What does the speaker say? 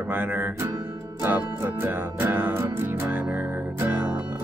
Minor, up, up, down, down, E minor, down,